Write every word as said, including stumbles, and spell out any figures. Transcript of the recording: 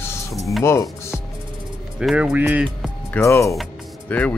Smokes. There we go. There we